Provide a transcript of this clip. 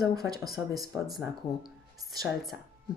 Zaufać osobie spod znaku Strzelca.